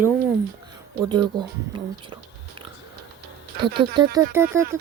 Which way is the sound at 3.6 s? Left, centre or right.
Centre.